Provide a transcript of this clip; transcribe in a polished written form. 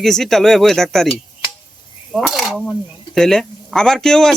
কি সিটটা লয়ে বয়ে থাকতারি? তাইলে আবার কেউ।